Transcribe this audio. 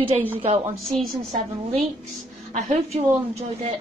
Days ago on Season 7 Leaks. I hope you all enjoyed it.